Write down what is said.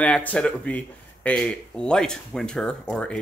Almanac said it would be a light winter or a